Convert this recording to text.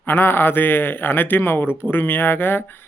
ஆனால் அது அனைத்தையும் அவர் பொறுமையாக.